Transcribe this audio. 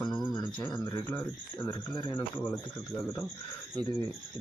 பண்ணணும்னு நினச்சேன். அந்த ரெகுலர் எனக்குள்ளே வளர்த்துக்கிறதுக்காக தான் இது.